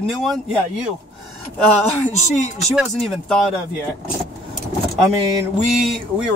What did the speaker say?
New one? Yeah, you. She wasn't even thought of yet. I mean, we were.